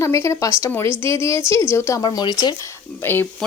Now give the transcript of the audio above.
আমি এখানে 5টা মরিচ দিয়ে দিয়েছি, যেহেতু আমার মরিচের এই।